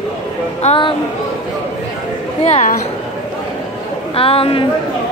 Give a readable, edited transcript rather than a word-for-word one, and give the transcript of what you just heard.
Yeah.